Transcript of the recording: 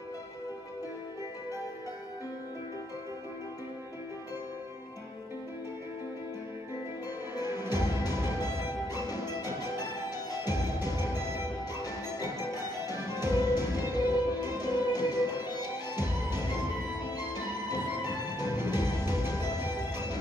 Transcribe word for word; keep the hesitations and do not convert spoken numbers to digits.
(no speech)